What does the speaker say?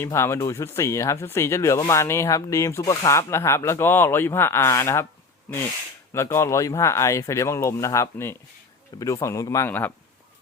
นี่พามาดูชุดสีนะครับ ชุดสีจะเหลือประมาณนี้ครับดีมซูเปอร์คาร์นะครับ แล้วก็ 125R นะครับ นี่ แล้วก็ 125i ไฟเลี้ยวบังลมนะครับ นี่เดี๋ยวไปดูฝั่งนู้นกันบ้างนะครับ